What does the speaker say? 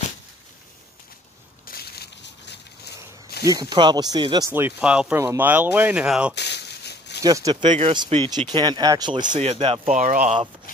You could probably see this leaf pile from a mile away now. Just a figure of speech, you can't actually see it that far off.